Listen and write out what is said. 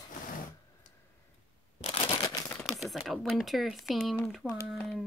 This is like a winter themed one.